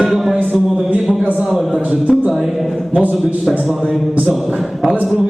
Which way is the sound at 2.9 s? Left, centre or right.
Right.